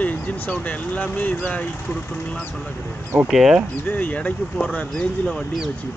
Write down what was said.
Engine sound எல்லாமே இதாகி கொடுக்கணும்லாம் சொல்ல கிடையாது. ஓகே. இதே எடைக்கு போடுற ரேஞ்சில் வண்டியை வச்சுக்கிட்டு.